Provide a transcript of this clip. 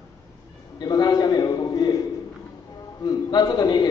有没有看到下面有个工具列？那这个你也可以。